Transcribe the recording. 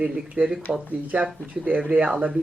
Birlikleri kodlayacak gücü devreye alabilir.